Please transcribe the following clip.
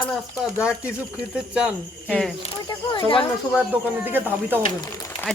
নাস্তা যা কিছু খেতে চান, হ্যাঁ। সবাই নসুভাইয়ের দোকানের দিকে ধাবিত হবেন।